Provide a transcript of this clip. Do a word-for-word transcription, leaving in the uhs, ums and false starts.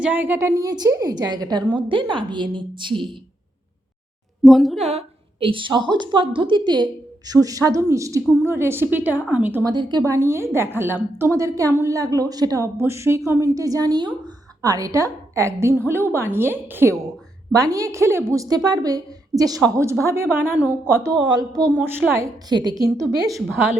জায়গাটা নিয়েছি, এই জায়গাটার মধ্যে নামিয়ে নিচ্ছি। বন্ধুরা, এই সহজ পদ্ধতিতে সুস্বাদু মিষ্টি কুমড়োর রেসিপিটা আমি তোমাদেরকে বানিয়ে দেখালাম। তোমাদের কেমন লাগলো সেটা অবশ্যই কমেন্টে জানিও। আর এটা একদিন হলেও বানিয়ে খেও। বানিয়ে খেলে বুঝতে পারবে যে সহজভাবে বানানো কত অল্প মশলায় খেতে কিন্তু বেশ ভালো।